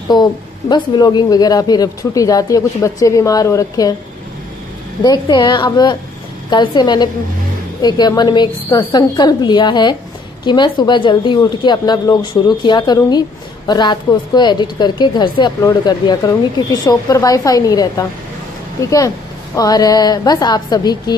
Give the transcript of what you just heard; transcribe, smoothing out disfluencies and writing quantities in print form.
तो बस व्लॉगिंग वगैरह फिर छूटी जाती है। कुछ बच्चे बीमार हो रखे हैं, देखते हैं। अब कल से मैंने एक मन में एक संकल्प लिया है कि मैं सुबह जल्दी उठ के अपना ब्लॉग शुरू किया करूंगी और रात को उसको एडिट करके घर से अपलोड कर दिया करूंगी, क्योंकि शॉप पर वाईफाई नहीं रहता, ठीक है। और बस आप सभी की।